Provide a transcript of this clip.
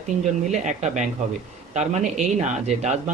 তিনজন মিলে একটা ব্যাংক হবে। তার মানে এই না যে ডাচ।